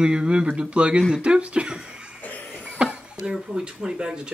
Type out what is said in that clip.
We remembered to plug in the toaster. There were probably 20 bags of